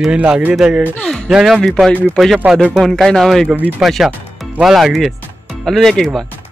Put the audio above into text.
Heroine लाग रही है, देख। या बिपाशा पादुकोण, काई नाम है इको? बिपाशा, वा लाग रही है। अरे देख एक बार।